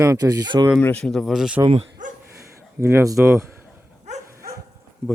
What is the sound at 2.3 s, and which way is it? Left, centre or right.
Speech, right.